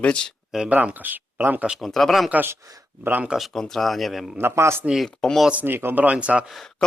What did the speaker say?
Być bramkarz. Bramkarz kontra bramkarz, bramkarz kontra, nie wiem, napastnik, pomocnik, obrońca.